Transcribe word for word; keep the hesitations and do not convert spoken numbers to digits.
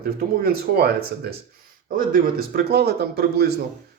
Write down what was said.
Тому він сховається десь. Але дивитесь, приклали там приблизно.